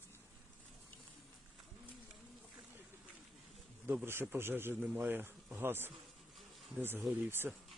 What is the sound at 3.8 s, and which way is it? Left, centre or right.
Speech, right.